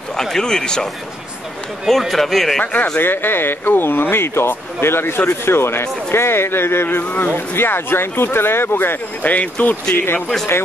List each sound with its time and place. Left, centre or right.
0.1 s speech: centre
1.9 s speech: centre
2.6 s speech: left
3.0 s speech: left
9.2 s speech: left